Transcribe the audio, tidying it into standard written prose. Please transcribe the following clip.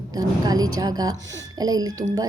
ಖಾಲಿ ಜಾಗ ಎಲ್ಲ ಇಲ್ಲಿ ತುಂಬಾ.